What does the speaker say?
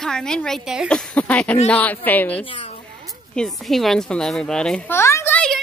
Carmen, right there. I am not famous. He runs from everybody. Well, I'm glad you're